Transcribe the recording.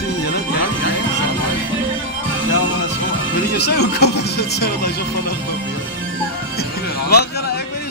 Julle ja, maar is wil jy sê hoekom is dit so dat hy so vinnig beweeg? Wat kan ek weet nie.